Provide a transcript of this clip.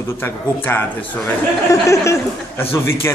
Tutta cuccata, su vicchiarelli.